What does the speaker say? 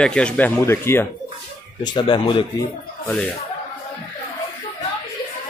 Aqui as bermudas aqui, ó. Esta bermuda aqui, olha aí, ó.